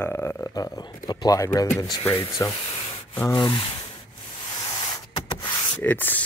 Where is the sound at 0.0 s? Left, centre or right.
Left.